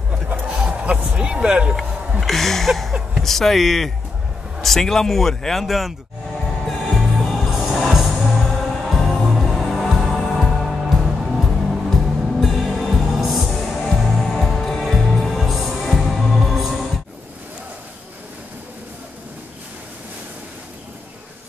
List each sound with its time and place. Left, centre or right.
0.1 s a sound: centre
1.0 s speech: centre
1.8 s speech: centre
7.2 s music: centre